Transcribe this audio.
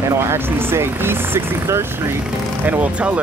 And it'll actually say East 63rd Street, and it will tell